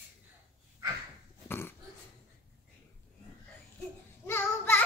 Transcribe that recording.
No.